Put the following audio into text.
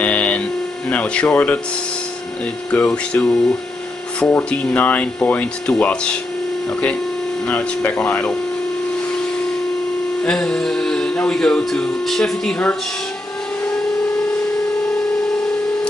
And now it's shorted, it goes to 49.2 watts. Okay, now it's back on idle. Now we go to 70 hertz.